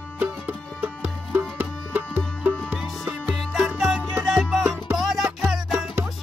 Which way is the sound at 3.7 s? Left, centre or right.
Centre.